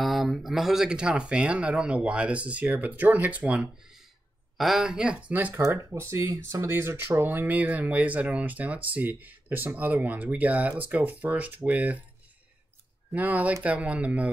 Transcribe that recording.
I'm a Jose Quintana fan. I don't know why this is here, but the Jordan Hicks one, yeah, it's a nice card. We'll see. Some of these are trolling me in ways I don't understand. Let's see. There's some other ones. We got, let's go first with, no, I like that one the most.